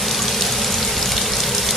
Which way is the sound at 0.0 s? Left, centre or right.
Centre.